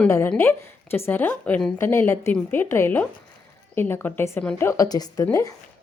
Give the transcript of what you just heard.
ఉండదండి. చూసారా, వెంటనే ఇలా తింపి ట్రేలో ఇలా కొట్టేసామంటే వచ్చేస్తుంది.